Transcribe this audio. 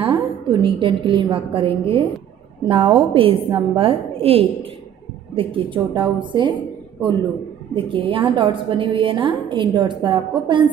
तो neat and clean work करेंगे। Now page number 8। देखिए छोटा उ से उल्लू। देखिए यहाँ डॉट्स बनी हुई है ना, इन डॉट्स पर आपको पेंसिल।